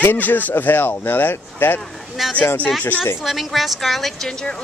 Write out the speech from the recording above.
Hinges of Hell. Now that sounds interesting. Lemongrass, garlic, ginger,